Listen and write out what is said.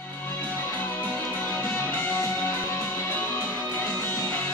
(no speech)